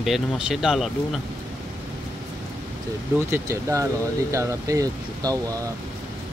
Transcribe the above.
Bé nó mà sẽ đa là đủ nè, đu thì chở đa rồi đi chào là bây giờ chủ tàu.